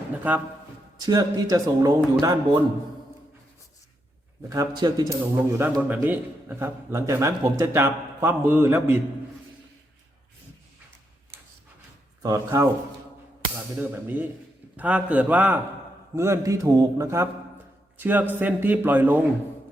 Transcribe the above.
นะครับ เชือกที่จะส่งลงอยู่ด้านบน นะครับ เชือกที่จะส่งลงอยู่ด้านบนแบบนี้นะครับ หลังจากนั้นผมจะจับคว่ำมือแล้วบิด สอดเข้า คาราบิเนอร์แบบนี้ ถ้าเกิดว่าเงื่อนที่ถูกนะครับ เชือกเส้นที่ปล่อยลง